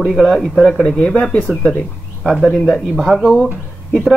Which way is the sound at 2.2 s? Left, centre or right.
Centre.